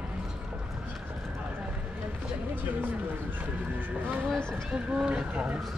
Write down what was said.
Ah ouais, c'est trop beau.